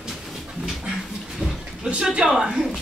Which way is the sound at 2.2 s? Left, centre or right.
Centre.